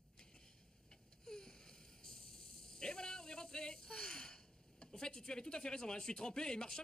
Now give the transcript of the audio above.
Et voilà, on est rentré. Au fait, tu avais tout à fait raison, hein, je suis trempé et Marshall.